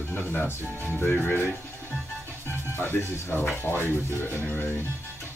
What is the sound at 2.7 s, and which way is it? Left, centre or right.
Speech, left.